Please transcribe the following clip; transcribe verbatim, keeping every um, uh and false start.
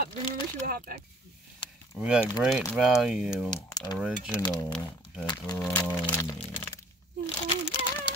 Remember she the hot back. We got Great Value original pepperoni.